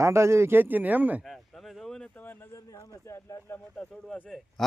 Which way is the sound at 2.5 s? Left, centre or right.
Left.